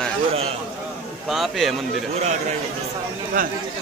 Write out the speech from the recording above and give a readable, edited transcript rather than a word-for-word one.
कहाँ पे है मंदिर?